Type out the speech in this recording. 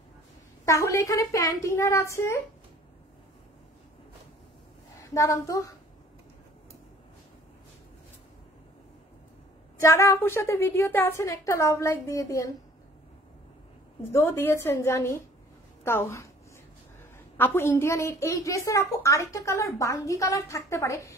তাহলে এখানে pant inner আছে, দাঁড়ান তো, যারা আপুর সাথে ভিডিওতে আছেন একটা লাভ লাইক দিয়ে দিয়েন, দো দিয়েছেন জানি, তাও আপু ইন্ডিয়ান এই ড্রেসের আপু আরেকটা কালার বাঙ্গি কালার থাকতে পারে।